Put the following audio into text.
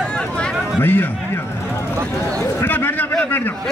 भैया बेटा बैठ जाओ, बेटा बैठ जाओ।